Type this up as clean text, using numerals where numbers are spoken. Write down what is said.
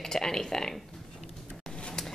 To anything.